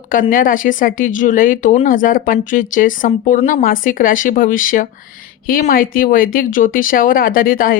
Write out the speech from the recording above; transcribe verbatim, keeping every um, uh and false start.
कन्या राशीसाठी जुलै दोन हजार पंचवीसचे संपूर्ण मासिक राशी भविष्य. ही माहिती वैदिक ज्योतिषावर आधारित आहे.